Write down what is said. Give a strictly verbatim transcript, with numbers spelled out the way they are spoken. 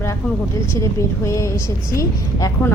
আমরা এখন হোটেল ছেড়ে বের হয়ে এসেছি। এখন।